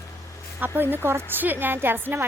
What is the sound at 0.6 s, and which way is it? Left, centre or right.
A woman's voice, right.